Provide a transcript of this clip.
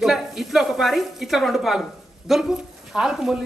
ఇట్లా ఒక పారి, ఇట్లా రెండు పాలు దులుపు కాలుకు మొల్లి.